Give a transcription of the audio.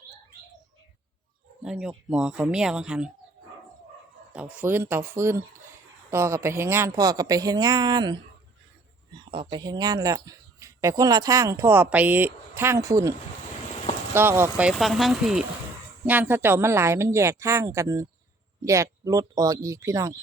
แล้วยกหม้อเข้าเมียว่าหั่น เตาฟืน เตาฟืน ต่อก็ไปเฮ็ดงาน พ่อก็ไปเฮ็ดงาน ออกไปเฮ็ดงานแล้ว ไปคนละทาง พ่อไปทางพุ้น ต่อออกไปฝั่งทางพี้ งานเขาเจ้ามันหลาย มันแยกทางกัน แยกรถออกอีกพี่น้อง